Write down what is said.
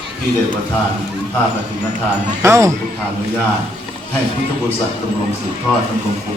ที่ได้ประทานผืนผ้ากฐินทานแห่ง เอ้า พุทธานุญาต ให้พุทธบริษัทดำรงสืบทอดดำรงคง